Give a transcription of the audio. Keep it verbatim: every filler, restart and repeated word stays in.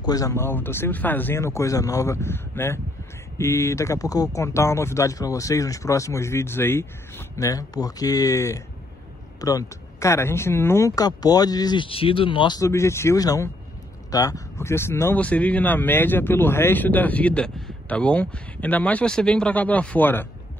Coisa nova, tô sempre fazendo coisa nova, né? E daqui a pouco eu vou contar uma novidade pra vocês nos próximos vídeos aí, né? Porque, pronto. Cara, a gente nunca pode desistir dos nossos objetivos, não, tá? Porque senão você vive na média pelo resto da vida, tá bom? Ainda mais se você vem pra cá pra fora.